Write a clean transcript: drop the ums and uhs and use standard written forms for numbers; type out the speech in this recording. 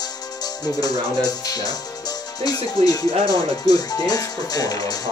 Move it around as it snaps. Basically, if you add on a good dance performer on top.